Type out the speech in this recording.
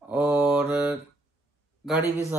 और गाड़ी भी।